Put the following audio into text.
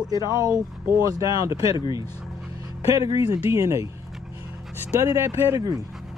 It all boils down to pedigrees. Pedigrees and DNA. Study that pedigree.